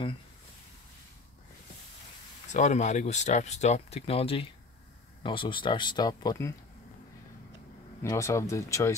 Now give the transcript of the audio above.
It's automatic with start stop technology, and also start stop button. And you also have the choice.